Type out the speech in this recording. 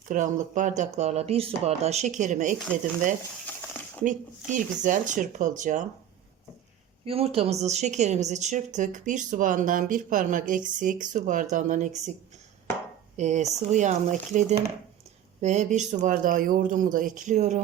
Gramlık bardaklarla bir su bardağı şekerimi ekledim ve bir güzel çırpacağım. Yumurtamızı, şekerimizi çırptık. Bir su bardağından bir parmak eksik, su bardağından eksik sıvı yağımı ekledim. Ve bir su bardağı yoğurdumu da ekliyorum.